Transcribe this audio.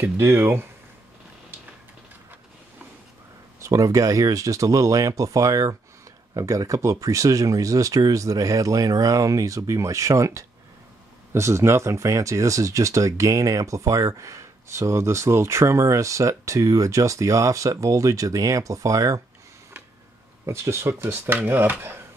Could do. So what I've got here is just a little amplifier. I've got a couple of precision resistors that I had laying around. These will be my shunt. This is nothing fancy. This is just a gain amplifier. So this little trimmer is set to adjust the offset voltage of the amplifier. Let's just hook this thing up.